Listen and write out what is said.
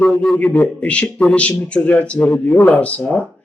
Olduğu gibi eşit derişimli çözeltileri diyorlarsa.